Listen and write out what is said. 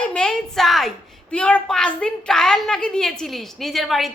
মেয়েই চাই। তুই আবার 5 দিন ট্রায়াল নাকি দিয়েছিলিস নিজের বাড়িতে।